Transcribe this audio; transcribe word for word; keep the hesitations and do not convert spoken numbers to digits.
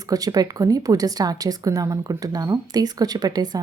తీసుకొచ్చి పెట్టుకొని పూజ స్టార్ట్ చేసుకుందాం అనుకుంటున్నాను. తీసుకొచ్చి పెట్టేసాను.